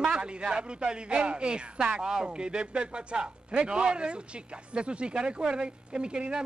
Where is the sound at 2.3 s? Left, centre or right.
Right.